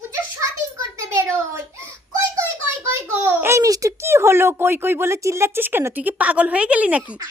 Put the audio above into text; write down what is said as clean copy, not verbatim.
পুজোর শপিং করতে বেরোই। কই কই কই কই কই। এই মিষ্টু, কি হলো? কই কই বলে চিল্লাচ্ছিস কেন? তুই কি পাগল হয়ে গেলি নাকি?